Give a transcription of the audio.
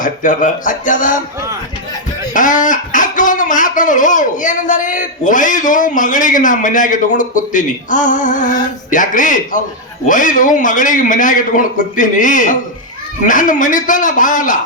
ಹತ್ಯದ. ಹತ್ಯದ. ಅಕ್ಕ ಒಂದು ಮಾತಂದಳು. ಏನಂದಾರಿ? ಒಯ್ದು ಮಗಳಿಗೆ ನಾ ಮನ್ಯಾಗ ಇಟ್ಕೊಂಡು ಕೂತೀನಿ. ಹಾ ಹಾ ಹಾ. ಯಾಕ್ರಿ? ಹೌದು. ಒಯ್ದು ಮಗಳಿಗೆ ಮನ್ಯಾಗ ಇಟ್ಕೊಂಡು ಕೂತೀನಿ. ಹೌದು. ನನ್ನ ಮನಿತನ ಬಾಲ.